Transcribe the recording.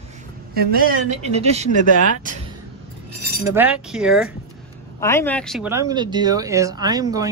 And then in addition to that, in the back here, what I'm going to do is I'm going